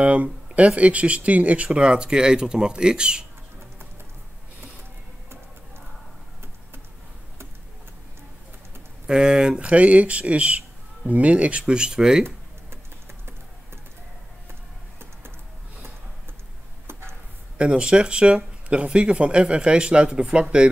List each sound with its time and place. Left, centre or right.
0.0 s speech: right
9.0 s speech: centre
17.6 s speech: right